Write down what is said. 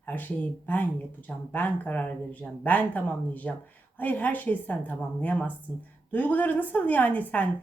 Her şeyi ben yapacağım, ben karar vereceğim, ben tamamlayacağım. Hayır, her şeyi sen tamamlayamazsın. Duyguları nasıl yani sen?